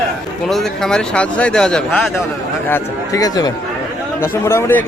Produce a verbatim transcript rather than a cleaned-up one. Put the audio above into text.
কোনো যদি খামারের সাহায্য চাই দেওয়া যাবে? হ্যাঁ, দেওয়া যাবে। আচ্ছা, ঠিক আছে ভাই। দর্শক, মোটামুটি।